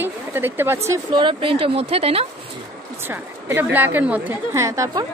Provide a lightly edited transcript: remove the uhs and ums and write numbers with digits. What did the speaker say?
এটা দেখতে পাচ্ছি ফ্লোরাল প্রিন্টের মধ্যে, তাই না? আচ্ছা, এটা ব্ল্যাকের মধ্যে। হ্যাঁ, তারপর?